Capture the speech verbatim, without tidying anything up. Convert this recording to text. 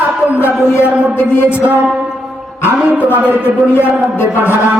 তোমরা দুনিয়ার মধ্যে গিয়েছ, আমি তোমাদেরকে দুনিয়ার মধ্যে পাঠালাম।